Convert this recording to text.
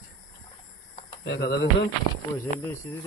1000 নিছেন? পয়সা বেশি।